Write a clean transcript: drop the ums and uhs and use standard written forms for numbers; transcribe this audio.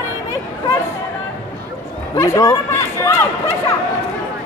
And we go.